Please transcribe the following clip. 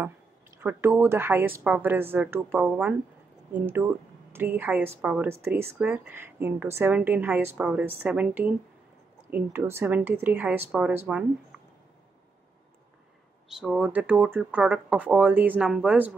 For 2, the highest power is 2 power 1, into 3 highest power is 3 square, into 17 highest power is 17, into 73 highest power is 1. So the total product of all these numbers